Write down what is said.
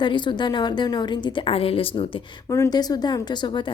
तरीसुद्धा नवरदेव नवरीन तिथे आलेलेच नव्हते, म्हणून ते सुद्धा आमच्यासोबत.